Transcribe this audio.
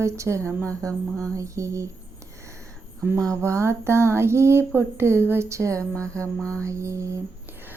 வச்ச மகமாயி, அம்மாவா தாயே பொட்டு வச்ச மகமாயி.